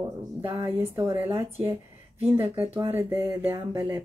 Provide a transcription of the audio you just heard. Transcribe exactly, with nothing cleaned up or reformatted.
Da, este o relație vindecătoare de, de ambele.